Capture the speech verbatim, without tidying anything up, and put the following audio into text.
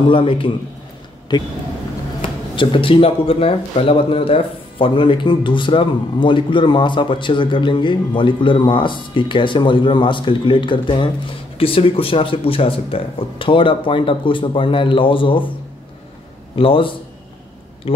Formula making, ठीक। Chapter three में आपको करना है। पहला बात मैंने बताया फार्मूला मेकिंग, दूसरा मॉलिक्यूलर मास आप अच्छे से कर लेंगे, मॉलिक्यूलर मास कि कैसे molecular mass calculate करते हैं, किससे भी क्वेश्चन आपसे पूछा जा सकता है। और थर्ड आप पॉइंट आपको इसमें पढ़ना है laws of laws.